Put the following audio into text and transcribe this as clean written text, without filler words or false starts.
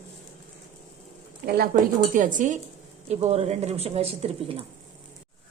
எல்லா குழிக்கும் ஊற்றியாச்சு. இப்போ ஒரு 2 நிமிஷம் கழிச்சு திருப்பிக்கலாம்.